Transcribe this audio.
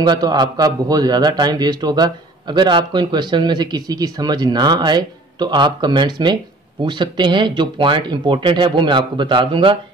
तो आपका बहुत ज़्यादा टाइम वेस्ट होगा। अगर आपको इन क्वेश्चन में से किसी की समझ ना आए तो आप कमेंट्स में पूछ सकते हैं। जो पॉइंट इंपॉर्टेंट है वो मैं आपको बता दूंगा।